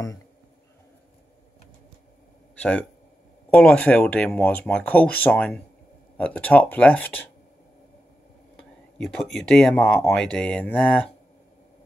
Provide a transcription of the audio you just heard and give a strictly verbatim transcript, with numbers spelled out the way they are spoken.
So all I filled in was my call sign at the top left. You put your D M R I D in there.